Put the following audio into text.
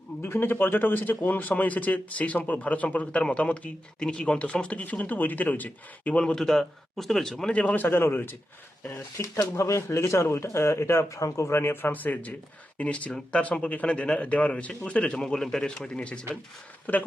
বিভিন্ন যে পর্যটক এসেছে, কোন সময় এসেছে, সেই সম্পর্কে, ভারত সম্পর্কে তার মতামত কী, তিনি কী গ্রন্থ, সমস্ত কিছু কিন্তু বইটিতে রয়েছে। ইবন বতুতা, বুঝতে পেরেছো, মানে যেভাবে সাজানো রয়েছে ঠিকঠাকভাবে লেগেছে আমার বইটা। এটা ফ্রাঙ্কো ভ্রানিয়া ফ্রান্সের যে তিনি এসেছিলেন তার সম্পর্কে এখানে দেওয়া রয়েছে, বুঝতে পেরেছো? মোগল এম্পায়ারের সময় তিনি এসেছিলেন। তো দেখো।